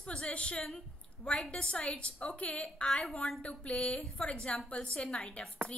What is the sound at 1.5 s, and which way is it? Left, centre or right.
A woman's voice, left.